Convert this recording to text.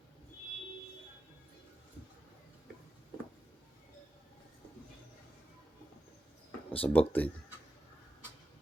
असं बघतंय ते.